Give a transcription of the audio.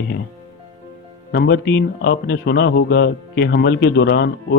हैं। नंबर 3, आपने सुना होगा कि हमल के दौरान।